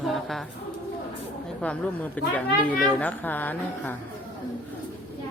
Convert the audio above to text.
นะคะ ให้ความร่วมมือเป็นอย่างดีเลยนะคะนี่ค่ะ